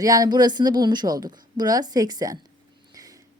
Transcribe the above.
Yani burasını bulmuş olduk. Burası 80.